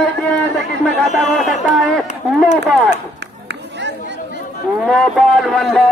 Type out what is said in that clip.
किसमें खाता हो सकता है? No ball, no ball, one ball.